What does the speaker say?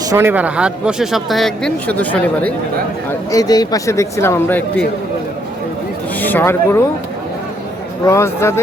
শনিবার হাট বসে সপ্তাহে একদিন, শুধু শনিবারই। আর এই যে এই পাশে দেখছিলাম আমরা একটি ষাঁড় গরু ক্রস।